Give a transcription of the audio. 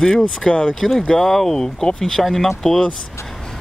Deus, cara, que legal! Koffing Shiny na Plus.